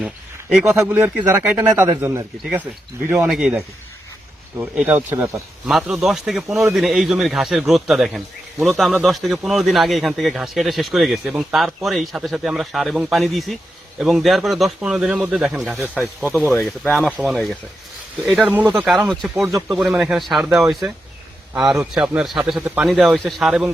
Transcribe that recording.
এই কথাগুলি আর কি যারা কাইটা নেয় তাদের জন্য আর কি, ঠিক আছে? ভিডিও অনেকেই দেখে, তো এটা হচ্ছে ব্যাপার। মাত্র 10 থেকে 15 দিনে এই জমির ঘাসের গ্রোথটা দেখেন। মূলত আমরা 10 থেকে 15 দিন আগে এখান থেকে ঘাস কেটে শেষ করে গেছি এবং তারপরেই সাথে সাথে আমরা সার এবং পানি দিয়েছি এবং দেওয়ার পরে 10-15 দিনের মধ্যে দেখেন ঘাসের সাইজ কত বড় হয়ে গেছে, প্রায় আমার সমান হয়ে গেছে। তো এটার মূলত কারণ হচ্ছে পর্যাপ্ত পরিমাণে এখানে সার দেওয়া হয়েছে আর হচ্ছে আপনার সাথে সাথে পানি দেওয়া হয়েছে। সার এবং